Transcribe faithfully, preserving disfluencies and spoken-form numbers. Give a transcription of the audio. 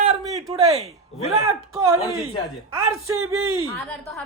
Me today Virat Kohli. કોણ જીતશે આજે? R C B. R R તો.